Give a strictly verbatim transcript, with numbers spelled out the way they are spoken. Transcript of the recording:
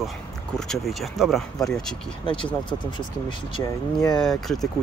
Kurczę wyjdzie. Dobra, wariaciki. Dajcie znać, co o tym wszystkim myślicie. Nie krytykujcie.